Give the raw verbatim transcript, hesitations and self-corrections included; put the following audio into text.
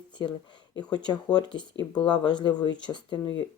Цілей. І хоча гордість і була важливою частиною.